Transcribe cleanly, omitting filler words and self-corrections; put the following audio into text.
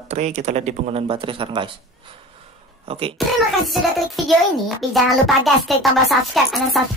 Baterai, kita lihat di penggunaan baterai sekarang guys. Oke. Terima kasih sudah klik video ini. Tapi jangan lupa guys, klik tombol subscribe karena subscribe.